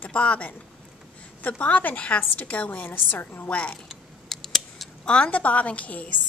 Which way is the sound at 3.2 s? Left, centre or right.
Left.